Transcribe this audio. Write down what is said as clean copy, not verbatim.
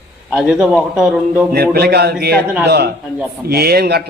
అదేదో ఒకటో రెండో నేను మూడో పిల్లకాయలకి ఎంత ఇస్తే అది నాకు అని చెప్పండి. ఏం కట్ట.